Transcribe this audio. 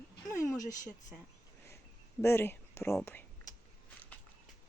Ну і може ще це. Бери, пробуй.